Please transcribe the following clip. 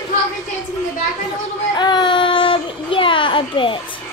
Dancing in the background a little bit? Yeah, a bit.